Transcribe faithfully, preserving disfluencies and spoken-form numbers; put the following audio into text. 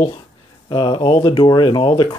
Uh, all the door and all the